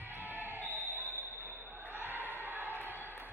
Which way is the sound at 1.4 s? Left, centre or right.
Right.